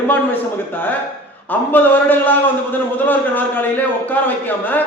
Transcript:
பெரும்பான்மை சமூகத்தை 50 வருடங்களாக வந்து பார்த்தீங்கன்னா முதல்வர் நாற்காலியிலே உட்கார வைக்காம.